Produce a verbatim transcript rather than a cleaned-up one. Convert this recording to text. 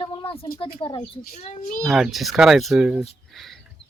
म्हणून माणसानं कधी करायचं? ॲडजस्ट करायचं.